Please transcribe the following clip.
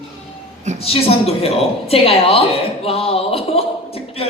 시상도 해요. 제가요? 예. 와우. 특별.